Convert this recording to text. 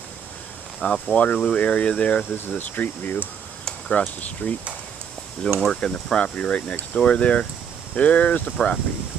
Off Waterloo area there. This is a street view across the street. They're doing work on the property right next door there. Here's the property.